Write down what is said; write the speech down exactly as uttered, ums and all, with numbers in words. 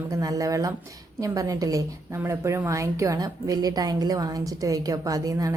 നമുക്ക് നല്ല വെള്ളം, ഞാൻ പറഞ്ഞിട്ടില്ലേ, നമ്മളെപ്പോഴും വാങ്ങിക്കുവാണ്. വലിയ ടാങ്കിൽ വാങ്ങിച്ചിട്ട് വയ്ക്കും. അപ്പോൾ അതിൽ നിന്നാണ്.